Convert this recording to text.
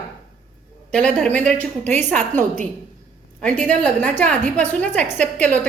त्याला धर्मेंद्रची कुठेही साथ नव्हती आणि तिनं लग्नाच्या आधीपासूनच ॲक्सेप्ट केलं होतं.